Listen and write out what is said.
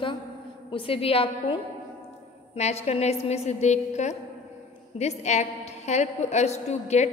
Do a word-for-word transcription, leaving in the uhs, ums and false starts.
का, उसे भी आपको मैच करना है इसमें से देखकर। This act help us to get.